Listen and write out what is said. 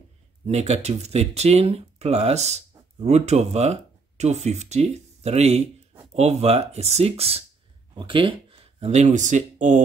Negative 13 plus root over 253 over a 6, okay? And then we say